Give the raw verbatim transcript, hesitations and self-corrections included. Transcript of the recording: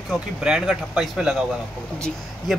क्योंकि ब्रांड का ठप्पा इस पे लगा हुआ है। मैं आपको बताऊं, जी। ये।